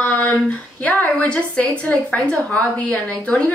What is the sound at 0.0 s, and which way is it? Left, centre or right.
A woman's voice, centre.